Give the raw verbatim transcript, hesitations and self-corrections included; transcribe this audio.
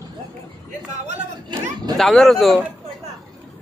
चावणार होतो.